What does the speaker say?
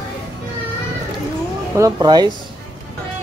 Walang price?